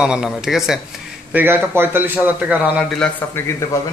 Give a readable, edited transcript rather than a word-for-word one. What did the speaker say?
আমার নামে, ঠিক আছে? তো এই গাড়িটা 45,000 টাকা রানার ডিলাক্স আপনি কিনতে পারবেন।